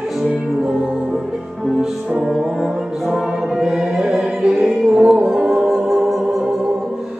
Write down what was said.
Lord, whose thorns are bending low.